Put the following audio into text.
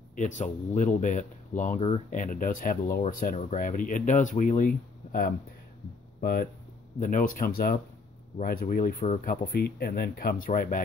It's a little bit longer, and it does have the lower center of gravity. It does wheelie, but the nose comes up, rides a wheelie for a couple feet, and then comes right back.